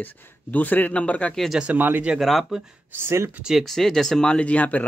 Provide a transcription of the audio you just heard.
दूसरे नंबर का केस, जैसे मान लीजिए अगर आप सेल्फ चेक से, जैसे मान लीजिए यहाँ पे।